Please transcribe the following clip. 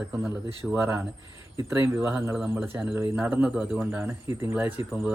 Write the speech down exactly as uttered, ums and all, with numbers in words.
നടക്കുന്നുള്ളത് ഷുവറാണ്. ഇത്രയും വിവാഹങ്ങൾ നമ്മളെ ചാനൽ വഴി നടന്നതും അതുകൊണ്ടാണ്. ഈ തിങ്കളാഴ്ച ഇപ്പം.